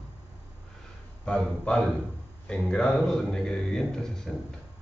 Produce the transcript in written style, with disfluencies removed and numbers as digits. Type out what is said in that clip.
Para agruparlo en grados lo tendría que dividir entre 60.